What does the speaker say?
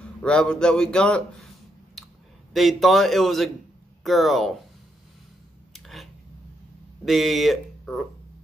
Rabbit that we got, they thought it was a girl. The